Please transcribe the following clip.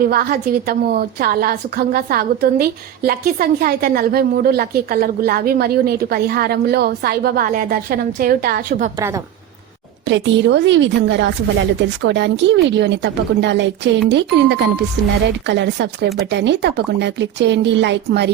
వివాహ జీవితము చాలా సుఖంగా సాగుతుంది. లక్కీ సంఖ్య అయితే 43, లక్కీ కలర్ గులాబీ. మరియు నేటి పరిహారంలో సాయిబాబా ఆలయ దర్శనం చేయుట శుభప్రదం. ప్రతిరోజు ఈ విధంగా రాశి ఫలాలు తెలుసుకోవడానికి వీడియోని తప్పకుండా లైక్ చేయండి. క్రింద కనిపిస్తున్న red colour subscribe బటన్ని తప్పకుండా క్లిక్ చేయండి. లైక్ మరియు